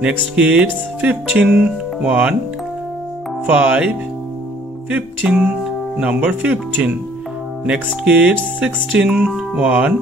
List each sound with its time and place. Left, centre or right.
0.0 s speech: right
3.4 s speech: right
5.3 s speech: centre